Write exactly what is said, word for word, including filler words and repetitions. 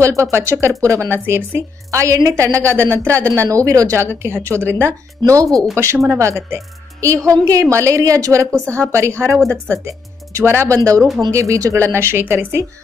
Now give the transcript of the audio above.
ಸ್ವಲ್ಪ ಪಚ್ಚಕರ್ಪೂರವನ್ನ ಸೇರಿಸಿ ಆ ಎಣ್ಣೆ ತಣ್ಣಗಾದ ನಂತರ ಅದನ್ನ ನೋವಿರೋ ಜಾಗಕ್ಕೆ ಹಚ್ಚೋದ್ರಿಂದ ನೋವು ಉಪಶಮನವಾಗತ್ತೆ. ಈ ಹೊಂಗೆ ಮಲೇರಿಯಾ ಜ್ವರಕ್ಕೂ ಸಹ ಪರಿಹಾರ ಒದಗಿಸುತ್ತೆ. ಜ್ವರ ಬಂದವರು ಹೊಂಗೆ ಬೀಜಗಳನ್ನ ಶೇಖರಿಸಿ.